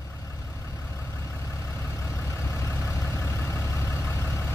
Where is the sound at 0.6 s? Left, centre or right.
Left.